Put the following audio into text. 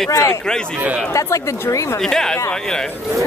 Right. Crazy for that. That's like the dream of it. Yeah, it's like, you know.